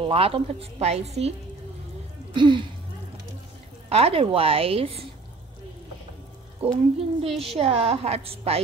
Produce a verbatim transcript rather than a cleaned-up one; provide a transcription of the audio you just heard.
Lot of hot spicy. Otherwise, kung hindi siya hot spicy,